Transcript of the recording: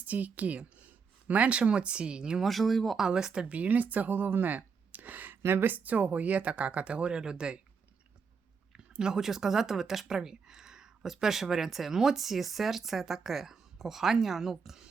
Стійкі, менш емоційні, можливо, але стабільність — це головне. Не без цього є така категорія людей. Я хочу сказати, ви теж праві. Ось перший варіант — це емоції, серце таке, кохання, ну.